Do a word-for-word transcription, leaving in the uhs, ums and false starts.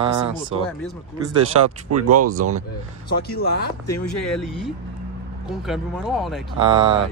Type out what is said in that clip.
só. Assim, motor É a mesma coisa. Quis deixar, tipo, igualzão, né? É. Só que lá tem o G L I com câmbio manual, né? Que Ah.